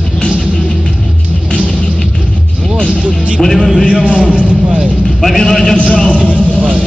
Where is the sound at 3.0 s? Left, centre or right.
Right.